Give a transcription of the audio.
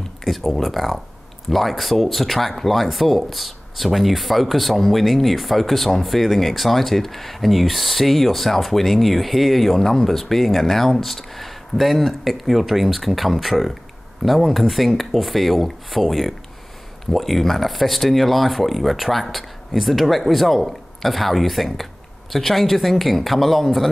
Is all about. Like thoughts attract like thoughts. So when you focus on winning, you focus on feeling excited, and you see yourself winning, you hear your numbers being announced, then your dreams can come true. No one can think or feel for you. What you manifest in your life, what you attract, is the direct result of how you think. So change your thinking. Come along for the